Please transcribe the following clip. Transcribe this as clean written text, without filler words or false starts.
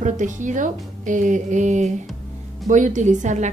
Protegido. Voy a utilizar la